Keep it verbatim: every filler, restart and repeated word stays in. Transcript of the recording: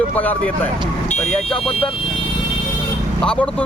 पगार देत आहे. तर याच्याबद्दल ताबडतोब.